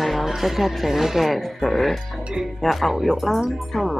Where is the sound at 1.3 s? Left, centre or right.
Centre.